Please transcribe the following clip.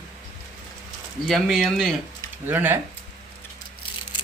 యమ్మీ యమ్మీ. ఇదిగోండి.